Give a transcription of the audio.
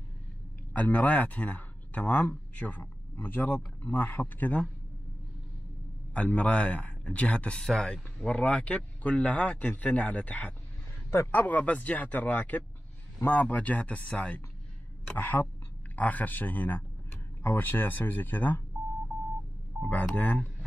المرايات هنا، تمام. شوفوا مجرد ما أحط كذا المراية جهة السائق والراكب كلها تنثني على تحت. طيب أبغى بس جهة الراكب، ما أبغى جهة السائق. أحط آخر شيء هنا، أول شيء أسوي زي كذا وبعدين.